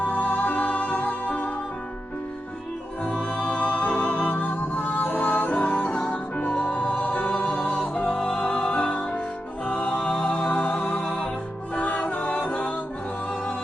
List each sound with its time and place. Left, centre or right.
0.0 s music: left
3.2 s music: centre
7.6 s music: centre
8.2 s music: centre